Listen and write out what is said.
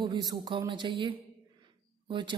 वो भी सूखा होना चाहिए। और।